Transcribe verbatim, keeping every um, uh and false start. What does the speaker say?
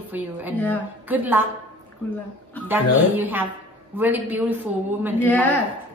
For you and Yeah. good luck. Good luck. That means you have really beautiful woman in Yeah. life.